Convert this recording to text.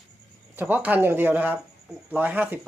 เฉพาะคันอย่างเดียวนะครับ 150